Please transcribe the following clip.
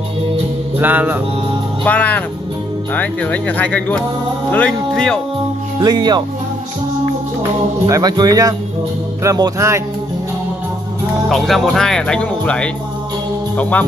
Là para. Đấy thì đánh được hai kênh luôn. Nó linh hiệu, linh hiệu. Đấy bác chú ý nhá. Tức là 1 2. Cổng ra 1 2 đánh cho một đẩy. Cổng 3.